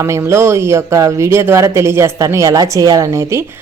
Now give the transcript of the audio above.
సమయంలో ఈ యొక్క వీడియో ద్వారా తెలియజేస్తాను ఎలా చేయాలనేది.